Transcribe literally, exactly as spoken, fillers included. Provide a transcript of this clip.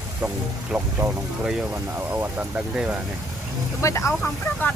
ចង់ក្លុកចូលក្នុងព្រៃបាទ ឪអត់តាន់ដឹងទេបាទនេះ ទោះបីតែឪខំប្រុសក៏